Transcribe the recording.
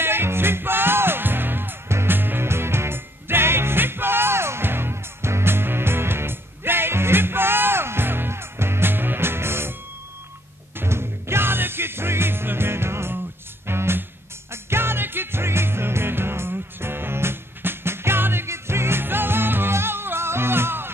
Day tripper, day tripper, day tripper. Gotta get trees to get out. I gotta get trees to get out. I gotta get trees, oh, oh, oh, oh.